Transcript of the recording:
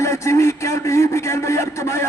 We can be, you can be up to my.